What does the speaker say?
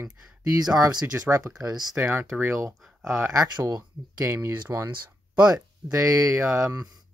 These are obviously just replicas. They aren't the real actual game used ones, but they